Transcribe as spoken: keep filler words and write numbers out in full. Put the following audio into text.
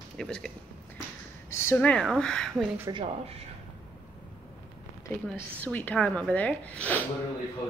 It was good. So now, waiting for Josh. Taking a sweet time over there. I literally posted.